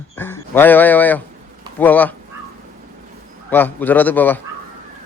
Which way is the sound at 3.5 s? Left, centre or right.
Centre.